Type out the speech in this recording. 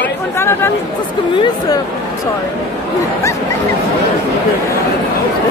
Und dann das Gemüse. Toll.